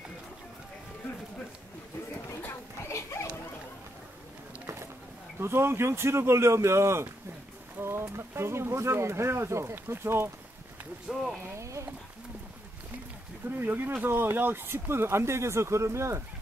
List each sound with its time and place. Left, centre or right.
2.9 s a sound: left
5.4 s speech: right
11.4 s speech: right
13.5 s speech: right